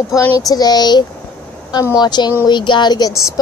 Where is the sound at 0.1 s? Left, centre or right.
Left.